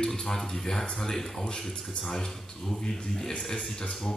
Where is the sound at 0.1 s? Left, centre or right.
Centre.